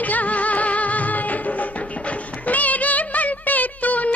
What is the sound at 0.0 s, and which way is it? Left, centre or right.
Music, left.